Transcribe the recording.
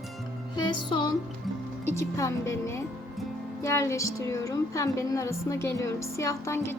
Ve son iki pembemi yerleştiriyorum. Pembenin arasına geliyorum. Siyahtan geçiyorum.